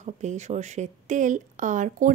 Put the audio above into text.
হবে সর্ষের তেল আর কোন।